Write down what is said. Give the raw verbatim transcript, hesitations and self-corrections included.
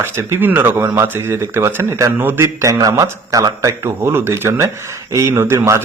আসছে বিভিন্ন রকমের মাছ। এই যে দেখতে পাচ্ছেন, এটা নদীর ট্যাংরা মাছ, কালারটা একটু হলুদ, এই জন্য এই নদীর মাছ।